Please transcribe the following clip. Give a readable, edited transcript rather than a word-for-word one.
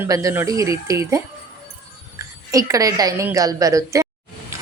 ಬಂದು ನೋಡಿ ಈ ರೀತಿ ಇದೆ. ಈ ಕಡೆ ಡೈನಿಂಗ್ ಹಾಲ್ ಬರುತ್ತೆ.